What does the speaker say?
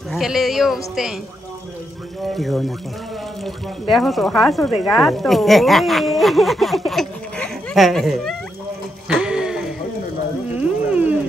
¿Qué le dio usted? Digo una cosa. De esos ojazos de gato. Uy.